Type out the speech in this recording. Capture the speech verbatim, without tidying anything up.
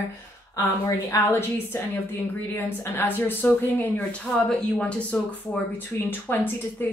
Um, or any allergies to any of the ingredients. And as you're soaking in your tub, you want to soak for between twenty to thirty.